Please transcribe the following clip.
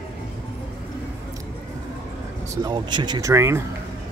It's an old choo-choo train.